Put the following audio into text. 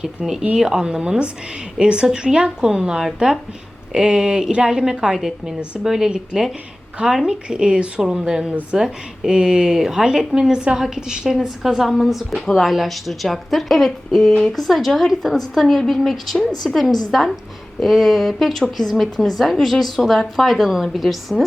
Hareketini iyi anlamanız Satürnyen konularda ilerleme kaydetmenizi, böylelikle karmik sorunlarınızı halletmenizi, hak edişlerinizi kazanmanızı kolaylaştıracaktır. Evet, kısaca haritanızı tanıyabilmek için sitemizden pek çok hizmetimizden ücretsiz olarak faydalanabilirsiniz.